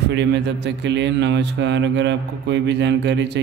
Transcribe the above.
Video में, तब तक के लिए नमस्कार। अगर आपको कोई भी जानकारी चाहिए।